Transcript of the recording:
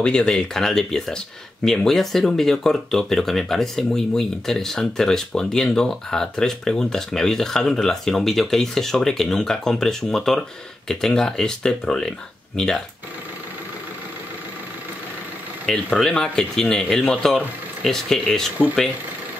Vídeo del canal de piezas. Bien, voy a hacer un vídeo corto, pero que me parece muy muy interesante, respondiendo a tres preguntas que me habéis dejado en relación a un vídeo que hice sobre que nunca compres un motor que tenga este problema. Mirad. El problema que tiene el motor es que escupe